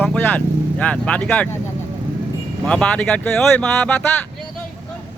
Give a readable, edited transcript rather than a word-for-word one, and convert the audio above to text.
Ko yan. Yan, bodyguard. Mga bodyguard ko. Oy, mga bata.